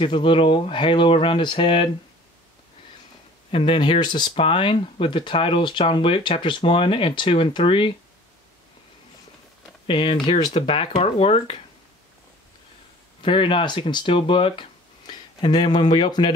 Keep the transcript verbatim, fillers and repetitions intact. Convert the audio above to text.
See the little halo around his head. And then here's the spine with the titles John Wick chapters one and two and three. And here's the back artwork. Very nice looking steelbook. And then when we open it